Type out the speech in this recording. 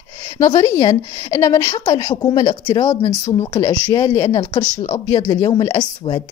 نظريا إن من حق الحكومة الاقتراض من صندوق الأجيال لأن القرش الأبيض لليوم الأسود.